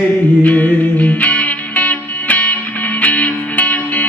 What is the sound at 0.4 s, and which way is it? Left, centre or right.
Music, left.